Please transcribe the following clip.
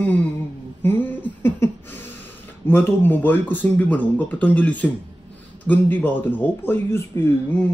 मैं तो मोबाइल को सिम भी बनाऊंगा, पतंजलि सिम। गंदी बात ना हो पाएगी उस पर।